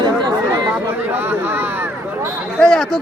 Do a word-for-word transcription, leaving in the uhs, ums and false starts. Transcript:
এই এত।